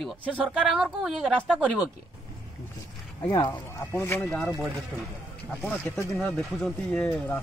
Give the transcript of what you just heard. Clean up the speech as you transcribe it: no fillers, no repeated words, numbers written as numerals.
ସେ ସରକାର ଆମକୁ ଇଏ ରାସ୍ତା କରିବ କିଏ? ଆଜ୍ଞା, ଆପଣ ଜଣେ ଗାଁର ବୟୋଜ୍ୟେଷ୍ଠ ଲୋକ, ଆପଣ କେତେ ଦିନ ହେଲା ଦେଖୁଛନ୍ତି ଏ?